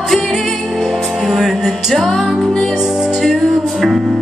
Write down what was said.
Beating, you're in the darkness too.